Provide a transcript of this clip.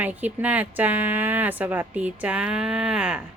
ม่คลิปหน้าจ้า สวัสดีจ้า